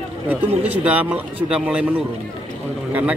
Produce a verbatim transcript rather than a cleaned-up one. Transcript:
Itu mungkin sudah sudah mulai menurun. Karena